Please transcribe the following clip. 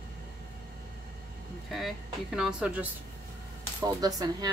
Okay, you can also just fold this in